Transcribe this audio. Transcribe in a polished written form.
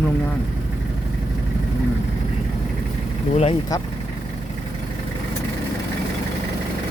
โรงงาน ดูอะไรอีกครับ